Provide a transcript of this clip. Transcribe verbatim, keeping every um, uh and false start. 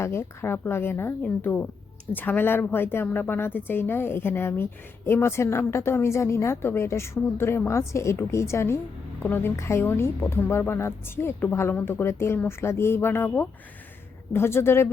লাগে, খারাপ লাগে না, কিন্তু ঝামেলার ভয়তে আমরা বানাতে চাই না। এখানে আমি এই মাছের নামটা তো আমি জানি না, তবে এটা সমুদ্রের মাছ এটুকুই জানি, কোনোদিন খাইও নি, প্রথমবার বানাচ্ছি। একটু ভালো মতো করে তেল মশলা দিয়েই বানাবো। ধৈর্য ধরে।